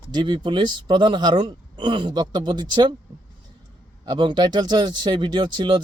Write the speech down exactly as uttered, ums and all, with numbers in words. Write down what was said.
DB police প্রধান হারুন বক্তব্য দিচ্ছে এবং টাইটেল সেই ভিডিও ছিল।